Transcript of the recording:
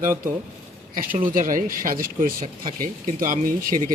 সাধারণত অ্যাস্ট্রোলজাররাই সাজেস্ট করে থাকে, কিন্তু আমি সেদিকে।